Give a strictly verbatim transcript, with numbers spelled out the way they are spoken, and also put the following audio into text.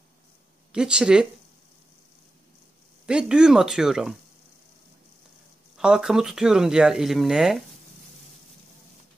Geçirip ve düğüm atıyorum. Halkamı tutuyorum diğer elimle.